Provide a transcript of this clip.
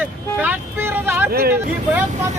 ಕಾಶ್ಮೀರದ ಆರ್ಥಿಕ ಈ ಭಯೋತ್ಪಾದನೆ.